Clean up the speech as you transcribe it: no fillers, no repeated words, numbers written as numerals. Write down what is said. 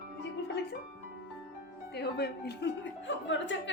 বেশি করে ফেলাইছো? তে হবে বড় চাকা।